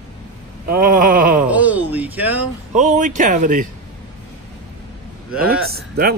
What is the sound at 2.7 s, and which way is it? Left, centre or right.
Speech, right.